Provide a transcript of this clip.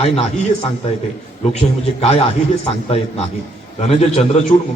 नाही हे सांगता येते, लोकशाही म्हणजे काय आहे हे सांगता येत नाही. धनंजय चंद्रचूड.